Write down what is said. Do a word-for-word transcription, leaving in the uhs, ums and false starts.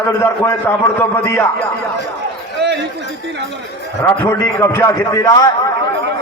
जोडीदार कोण आहे? ताबडतोब मध्ये या. राठोडनी कब्जा घेतलेला आहे.